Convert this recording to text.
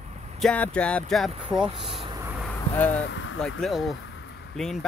Jab, jab, jab, cross, like little lean back.